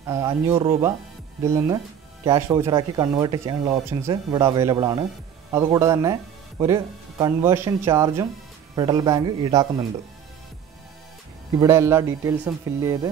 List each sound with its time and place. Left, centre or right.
0.0 s speech: centre
2.2 s speech: centre
11.6 s speech: centre